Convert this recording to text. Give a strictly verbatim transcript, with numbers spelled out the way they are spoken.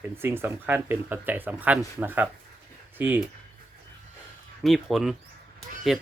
เป็นสิ่งสำคัญเป็นปัจจัยสำคัญนะครับ ที่ มีผล เฮ็ด